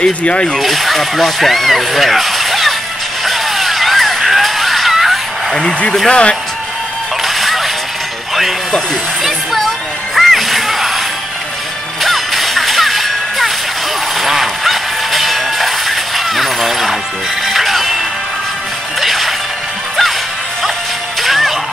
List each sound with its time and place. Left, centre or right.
0.0 s speech: left
0.6 s speech: centre
3.3 s a sound: centre
5.5 s speech: centre
7.2 s music: centre
9.2 s music: centre
10.1 s whip: centre
12.0 s music: centre
14.2 s a sound: centre
17.5 s music: centre
18.9 s whip: centre
21.2 s music: centre